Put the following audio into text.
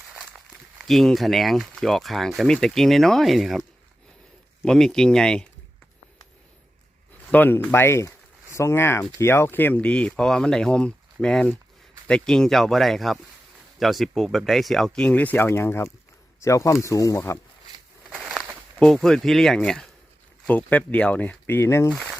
กิ่งแขนงที่ออกข้างก็มีแต่กิ่งน้อยๆนี่ครับ บ่มีกิ่งใหญ่ ต้นใบทรงงามเขียวเข้มดี เพราะว่ามันได้ฮ่มแม่น แต่กิ่งเจ้าบ่ได้ครับ เจ้าสิปลูกแบบใด สิเอากิ่งหรือสิเอาหยังครับ สิเอาความสูงบ่ครับ ปลูกพืชพี่เลี้ยงเนี่ย ปลูกแป๊บเดียวเนี่ย ปีหนึ่ง